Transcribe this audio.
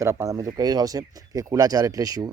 આપવાના. મિત્રો, કયું આવશે કે કુલાચાર એટલે શું?